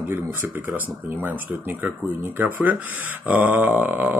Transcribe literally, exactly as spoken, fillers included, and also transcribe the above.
Деле мы все прекрасно понимаем, что это никакое не кафе.